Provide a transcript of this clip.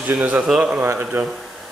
As I thought I might have done.